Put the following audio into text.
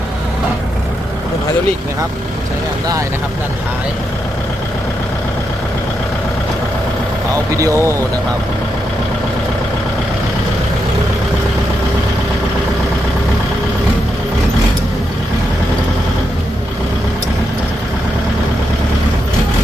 ระบบไฮดรอลิกนะครับ ใช้งานได้นะครับด้านท้าย เอาวิดีโอนะครับ